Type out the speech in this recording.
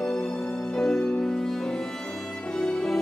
(no speech)